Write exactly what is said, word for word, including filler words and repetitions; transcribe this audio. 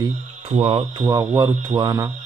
Tuwa tuwa waru tuwana.